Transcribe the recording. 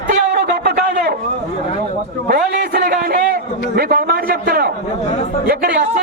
ఎవరు గొప్ప కాదు. పోలీసులు కానీ మీకు ఒక మాట చెప్తారు, ఇక్కడ ఎస్ఐ.